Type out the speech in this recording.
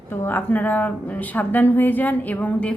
তো আপনারা সাবধান হয়ে যান এবং দেখুন।